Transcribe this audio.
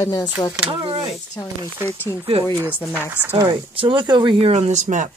5 minutes left on the video. Right. It's telling me 13:40 is the max time. All right, so look over here on this map.